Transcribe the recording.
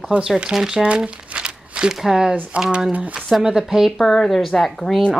Closer attention, because on some of the paper there's that green.